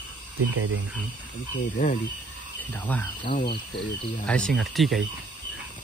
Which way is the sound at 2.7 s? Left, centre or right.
Centre.